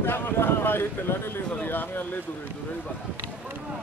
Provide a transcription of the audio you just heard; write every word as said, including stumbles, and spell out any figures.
ভাই তেলাটেলি করি আমি আনলে দূরে দূরেই বালা।